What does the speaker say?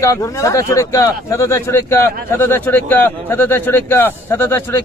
700 টাকা, 700 টাকা, 700 টাকা, 700 টাকা, 700।